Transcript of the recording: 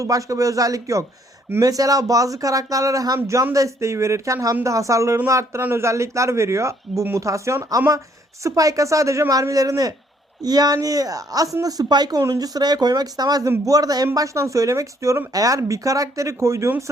Başka bir özellik yok. Mesela bazı karakterlere hem can desteği verirken hem de hasarlarını arttıran özellikler veriyor bu mutasyon. Ama Spike'a sadece mermilerini, yani aslında Spike'ı 10. sıraya koymak istemezdim. Bu arada en baştan söylemek istiyorum. Eğer bir karakteri koyduğum